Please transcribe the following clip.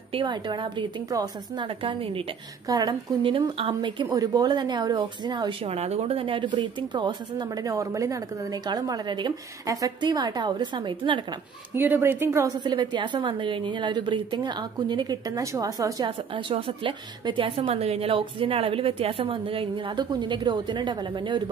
എഫക്റ്റീവായിട്ട് വേണം ആ ബ്രീത്തിങ് പ്രോസസ്സ് നടക്കാൻ വേണ്ടിയിട്ട്. കാരണം കുഞ്ഞിനും അമ്മയ്ക്കും ഒരുപോലെ തന്നെ ആ ഒരു ഓക്സിജൻ ആവശ്യമാണ്. അതുകൊണ്ട് തന്നെ ആ ഒരു ബ്രീത്തിങ് പ്രോസസ്സ് നമ്മുടെ നോർമലി നടക്കുന്നതിനേക്കാളും വളരെയധികം എഫക്റ്റീവായിട്ട് ആ ഒരു സമയത്ത് നടക്കണം. ഈ ഒരു ബ്രീത്തിങ് പ്രോസസ്സിൽ വ്യത്യാസം വന്നു കഴിഞ്ഞ് കഴിഞ്ഞാൽ, ആ ഒരു ബ്രീത്തിങ് ആ കുഞ്ഞിന് കിട്ടുന്ന ശ്വാസത്തിൽ വ്യത്യാസം വന്നു കഴിഞ്ഞാൽ, ഓക്സിജന്റെ അളവിൽ വ്യത്യാസം വന്നു കഴിഞ്ഞാൽ അത് കുഞ്ഞിന്റെ ഗ്രോത്തിനും ഡെവലപ്മെന്റിനും.